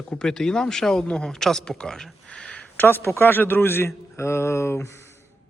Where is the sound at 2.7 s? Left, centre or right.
Left.